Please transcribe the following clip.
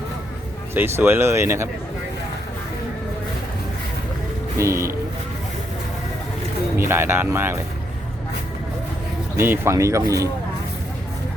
สวยๆเลยนะครับ นี่ มีหลายร้านมากเลย นี่ฝั่งนี้ก็มี